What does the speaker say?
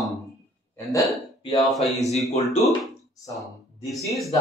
And then P of I is equal to sum. This is the